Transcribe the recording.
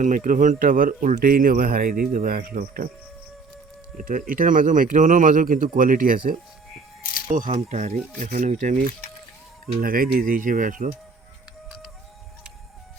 মাইক্রোফোনটা আবার উল্টেই নিয়ে আবার হারাই দিই, তবে আসলো একটা। এটার মাঝেও, মাইক্রোফোনের মাঝেও কিন্তু কোয়ালিটি আছে। ও হামটা আর এখানে এটা আমি লাগাই দিই যে হিসেবে আসলো।